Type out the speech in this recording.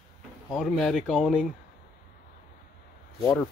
Automatic awning, water